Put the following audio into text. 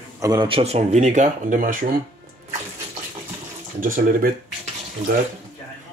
I'm gonna chop some vinegar on the mushroom, and just a little bit on that.